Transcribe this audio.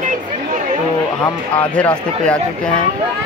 तो हम आधे रास्ते पे आ चुके हैं।